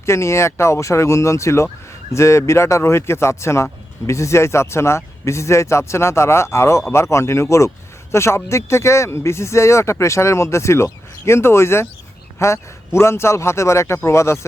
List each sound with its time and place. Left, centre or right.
0.0 s speech: left